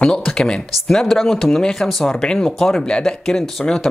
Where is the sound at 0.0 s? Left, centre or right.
Centre.